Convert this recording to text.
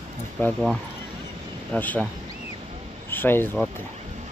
Wypadło, proszę, 6 zł.